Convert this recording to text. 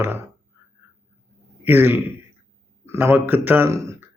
இதில் நமக்குத்தான்.